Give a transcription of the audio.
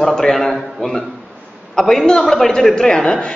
എത്രയാണ്? 1. അപ്പൊ ഇന്ന് നമ്മൾ പഠിച്ചത് ഇത്രയാണ്.